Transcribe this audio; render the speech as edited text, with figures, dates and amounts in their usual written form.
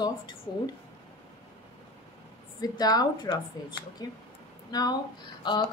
Soft food without roughage. Okay, now.